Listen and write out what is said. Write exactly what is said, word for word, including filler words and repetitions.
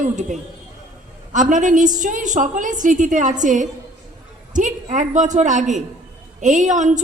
উঠবে। আপনাদের নিশ্চয়ই সকলের স্মৃতিতে আছে, ঠিক এক বছর আগে এই অঞ্চল।